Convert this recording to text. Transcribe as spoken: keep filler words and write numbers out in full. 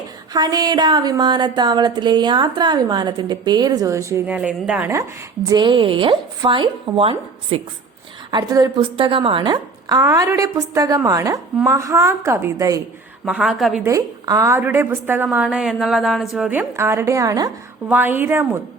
Haneda വിമാനത്താവളത്തിലെ യാത്രാ വിമാനത്തിന്റെ പേര് ചോദിച്ചു കഴിഞ്ഞാൽ എന്താണ്? J A L five one six. അടുത്തതൊരു പുസ്തകമാണ്. ആരുടെ പുസ്തകമാണ് മഹാകവിതൈ? മഹാകവിതൈ ആരുടെ പുസ്തകമാണ് എന്നുള്ളതാണ് ചോദ്യം. ആരുടെയാണ്? വൈരമുത്തു.